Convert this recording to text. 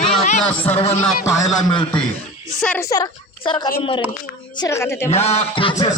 आपल्या सर्वांना पाहायला मिळते. Sir sir sir का मरण सर का ते. या कोचेस.